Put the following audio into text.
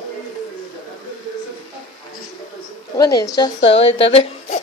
Mane, just so.